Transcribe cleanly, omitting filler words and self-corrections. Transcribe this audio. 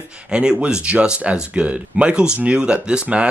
and it was just as good. Michaels knew that this match